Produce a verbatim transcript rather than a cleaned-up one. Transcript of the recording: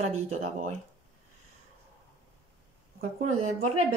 Tradito da voi. Qualcuno vorrebbe.